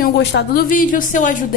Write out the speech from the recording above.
Tenham gostado do vídeo, se eu ajudei.